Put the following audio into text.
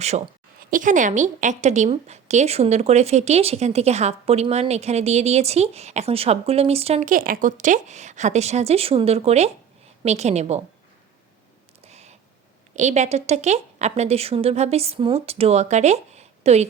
এখানে আমি একটা ডিমকে সুন্দর করে ফেটিয়ে সেখান থেকে হাফ পরিমাণ এখানে দিয়ে দিয়েছি। এখন সবগুলো মিশ্রণকে একত্রে হাতের সাহায্যে সুন্দর করে মেখে নেব। এই ব্যাটারটাকে আপনাদের সুন্দরভাবে স্মুথ do আকারে তৈরি।